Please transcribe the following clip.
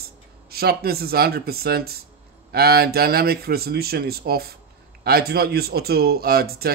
Sharpness is 100% and dynamic resolution is off. I do not use auto detect.